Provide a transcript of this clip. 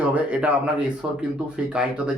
হবে, এটা আপনাকে ঈশ্বর কিন্তু সেই কাজটাতে।